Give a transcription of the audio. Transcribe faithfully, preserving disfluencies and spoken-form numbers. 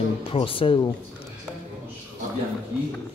Pro Sale'u. A Bianchi.